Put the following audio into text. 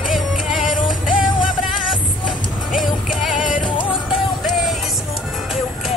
Eu quero teu abraço, eu quero o teu beijo, eu quero.